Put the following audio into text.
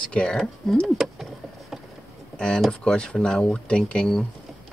Scare. And of course, we're now thinking.